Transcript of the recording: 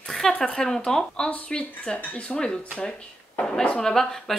Très très très longtemps. Ensuite, ils sont où les autres sacs? Ah, ils sont là-bas. Bah,